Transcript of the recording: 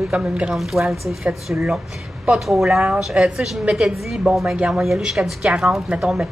Comme une grande toile, tu sais, faite sur le long. Pas trop large. Tu sais, je m'étais dit, bon, ben, regarde, on va y aller jusqu'à du 40, mettons, mais.